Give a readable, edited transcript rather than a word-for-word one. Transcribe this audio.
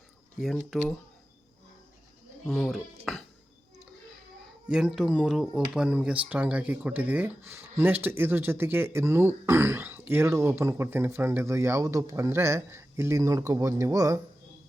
8 3 8 3 open ನಿಮಗೆ strong ಹಾಕಿ ಕೊಟ್ಟಿದ್ದೀವಿ. Next ಇದ್ರ ಜೊತೆಗೆ ಇನ್ನೂ ಎರಡು ಓಪನ್ ಕೊಡ್ತೀನಿ ಫ್ರೆಂಡ್. ಇದು ಯಾವುದಪ್ಪ ಅಂದರೆ ಇಲ್ಲಿ ನೋಡ್ಕೋಬೋದು ನೀವು.